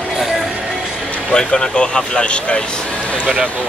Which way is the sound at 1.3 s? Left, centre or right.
Centre.